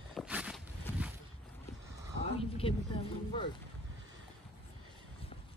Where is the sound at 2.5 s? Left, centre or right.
Centre.